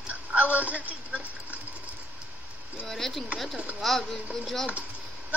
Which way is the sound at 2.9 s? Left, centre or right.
Centre.